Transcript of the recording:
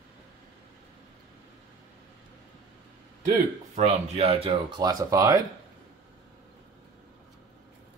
Duke from G.I. Joe Classified.